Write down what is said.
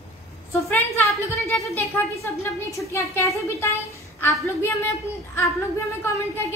So friends, आप लोगों ने जैसे देखा कि सबने अपनी छुट्टियां कैसे बिताई, आप लोग भी हमें कमेंट करके।